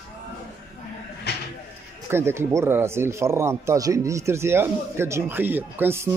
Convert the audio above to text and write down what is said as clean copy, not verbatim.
وكان داك البرازين الفران الطاجين اللي درتيها كتجي مخير. وكان.